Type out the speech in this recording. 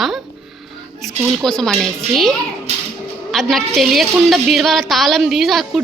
School కోసం అనేసి. అది నాకు తెలియకుండా బీరువాల తాళం తీసి ఆ.